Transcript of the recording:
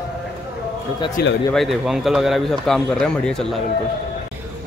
तो क्या अच्छी लग रही है भाई, देखो अंकल वगैरह भी सब काम कर रहे हैं, बढ़िया चल रहा है बिल्कुल।